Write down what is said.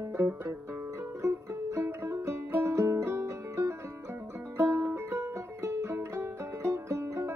(no speech)